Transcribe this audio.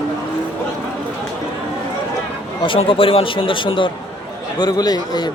অসংখ্য পরিমাণ সুন্দর সুন্দর গরুগুলি এই।